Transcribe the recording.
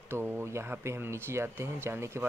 तो यहाँ पे हम नीचे जाते हैं। जाने के बाद।